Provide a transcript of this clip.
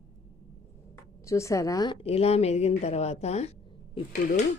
చూసారా, ఇలా మెదిగిన తర్వాత ఇప్పుడు.